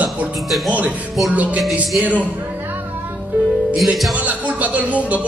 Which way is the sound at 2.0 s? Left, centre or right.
Centre.